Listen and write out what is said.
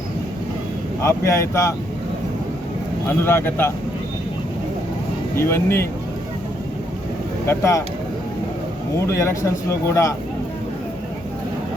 ఆప్యాయత, అనురాగత ఇవన్నీ గత 3 ఎలక్షన్స్లో కూడా.